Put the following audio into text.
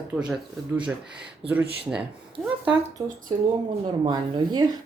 Теж дуже зручне. А так, то в цілому нормально. Є.